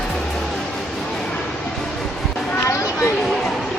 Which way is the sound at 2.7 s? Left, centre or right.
Left.